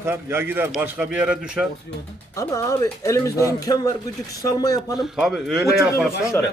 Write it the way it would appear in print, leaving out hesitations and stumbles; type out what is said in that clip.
Ya gider başka bir yere düşer. Ama abi elimizde imkan var. Küçük salma yapalım. Tabii öyle yaparsan. Uçurduğumuz kuşları.